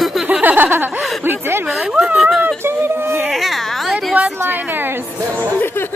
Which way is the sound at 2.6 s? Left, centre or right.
Right.